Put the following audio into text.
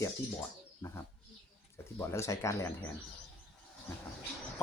สียบที่บอร์ดนะครับ เสียบที่บอร์ดแล้วใช้การ์ดแลนแทน นะครับ